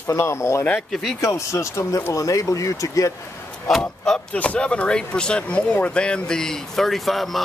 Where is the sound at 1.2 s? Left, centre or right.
Left.